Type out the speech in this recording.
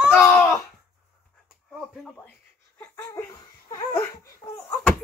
Oh! Oh, Penny.